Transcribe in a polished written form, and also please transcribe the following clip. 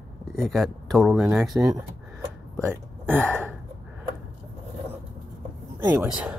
It got totaled in an accident, but anyways.